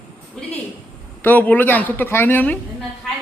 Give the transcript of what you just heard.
বুঝলি? তো বললো যে আমসত্ত্ব খাইনি আমি। না খাই।